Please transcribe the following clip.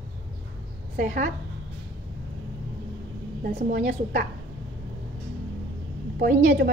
Sehat dan semuanya suka. Poinnya cuma.